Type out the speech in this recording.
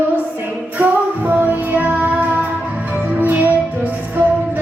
Piosenko moja niedoskonała.